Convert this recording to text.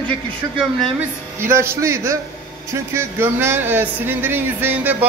Önceki şu gömleğimiz ilaçlıydı. Çünkü gömleğin silindirin yüzeyinde